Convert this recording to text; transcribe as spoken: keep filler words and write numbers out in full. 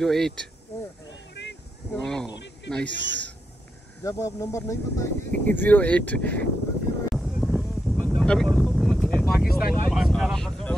Zero eight. Wow, nice. जब आप number नहीं बताएंगे। Zero eight. अभी।